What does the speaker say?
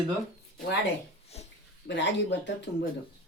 ಇದು? ವಾಡೆ ರಾಗಿ ಭತ್ತ ತುಂಬೋದು.